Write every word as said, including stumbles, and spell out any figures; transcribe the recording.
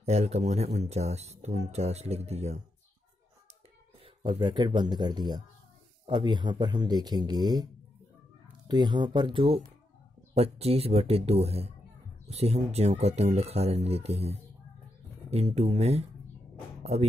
L का मान है उनचास, तो उनचास लिख दिया और ब्रैकेट बंद कर दिया। अब यहाँ पर हम देखेंगे तो यहाँ पर जो पच्चीस बटे दो है उसे हम ज्यों का त्यों लिखा रहने देते हैं इंटू में। अब।